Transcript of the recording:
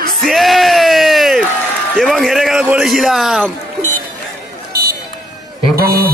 Save এবং হেরে গেল বলেছিলাম। এবং।